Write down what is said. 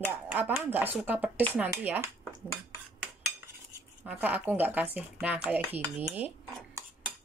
Nggak suka pedes nanti ya. Maka aku nggak kasih. Nah, kayak gini.